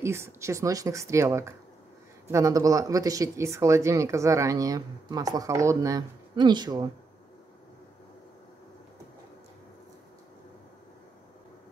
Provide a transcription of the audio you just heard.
Из чесночных стрелок. Да, надо было вытащить из холодильника заранее. Масло холодное. Ну ничего.